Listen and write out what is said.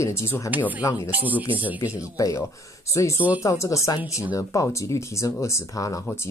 点的级数还没有让你的速度变成一倍哦。所以说到这个3级呢，暴击率提升20%，然后击。